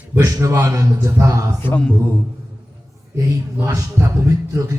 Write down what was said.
বৈষ্ণবানাং যথা শম্ভু। এই মাসটা পবিত্র।